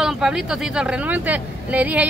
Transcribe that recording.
Don Pablito se hizo el renuente, le dije.